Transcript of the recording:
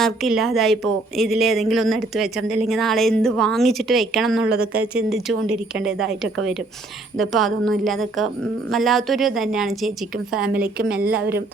ഇല്ലാതായി പോകും. ഇതിലേതെങ്കിലും ഒന്ന് എടുത്ത് വെച്ചാൽ മതി, അല്ലെങ്കിൽ നാളെ എന്ത് വാങ്ങിച്ചിട്ട് വെക്കണം എന്നുള്ളതൊക്കെ ചിന്തിച്ചു കൊണ്ടിരിക്കേണ്ടതായിട്ടൊക്കെ വരും. ഇതിപ്പോൾ അതൊന്നുമില്ല. അതൊക്കെ വല്ലാത്തൊരു തന്നെയാണ് ചേച്ചിക്കും ഫാമിലിക്കും എല്ലാവരും.